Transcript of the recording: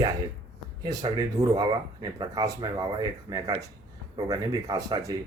आहेत, हे सगळे दूर व्हावा आणि प्रकाशमय व्हावा, एकमेकाची लोकांनी विकासाची.